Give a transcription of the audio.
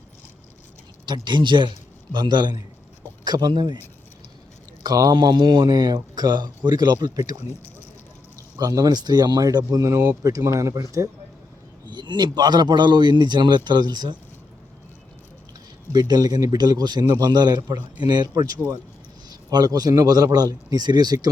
ఎంత డేంజర్ బంధాలనేవి. ఒక్క బంధమే, కామము అనే ఒక్క కోరిక లోపల పెట్టుకుని ఒక అందమైన స్త్రీ, అమ్మాయి, డబ్బు ఉందనో పెట్టి మనం ఆయన పెడితే ఎన్ని బాధలు పడాలో, ఎన్ని జన్మలు ఎత్తాలో తెలుసా? బిడ్డల్ని కానీ బిడ్డల కోసం ఎన్నో బంధాలు ఎన్నో ఏర్పరచుకోవాలి, వాళ్ళ కోసం ఎన్నో బదలపడాలి. నీ శరీర శక్తి.